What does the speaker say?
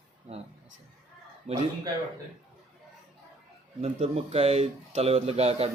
हां, असं म्हणजे अजून काय वाटतंय? नंतर मग काय तलावातलं गाळ काढणं.